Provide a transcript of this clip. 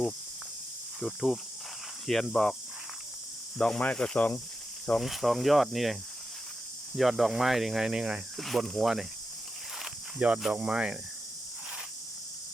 จุดธูปเทียนบอก ดอกไม้ก็สองยอดนี่ไง ยอดดอกไม้นี่ไง นี่ไง บนหัวนี่ ยอดดอกไม้